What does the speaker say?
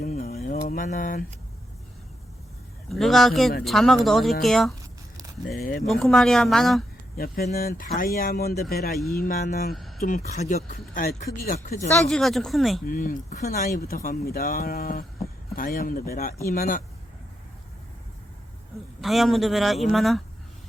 나와요. 10,000원. 내가 이렇게 자막 넣어드릴게요. 네. 롱크마리아 10,000원. 옆에는 다이아몬드 베라 2만원. 좀 가격 크기가 크죠. 사이즈가 좀 크네. 큰 아이부터 갑니다. 다이아몬드 베라 2만원. 다이아몬드 베라 2만원.